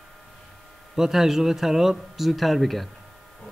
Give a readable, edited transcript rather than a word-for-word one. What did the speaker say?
با تجربه ترا زودتر بگن.